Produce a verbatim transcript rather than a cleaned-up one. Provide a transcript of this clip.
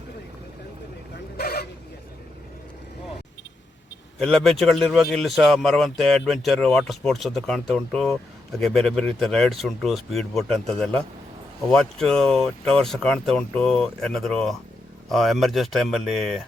ಎಲ್ಲ ಬೀಚ್ಗಳಲ್ಲಿರುವಾಗ ಇಲ್ಲಿ ಸಹ ಮರವಂತೆ adventure water sports ಅಂತ ಕಾಣ್ತಾ ಉಂಟು. ಹಾಗೆ ಬೇರೆ ಬೇರೆ ರೀತಿಯ ರೈಡ್ಸ್ ಉಂಟು, ಸ್ಪೀಡ್ ಬೋಟ್ ಅಂತದೆಲ್ಲ. ವಾಚ್ ಟವರ್ಸ್ ಕಾಣ್ತಾ ಉಂಟು, ಏನಾದರೂ ಎಮರ್ಜೆನ್ಸಿ ಟೈಮಲ್ಲಿ.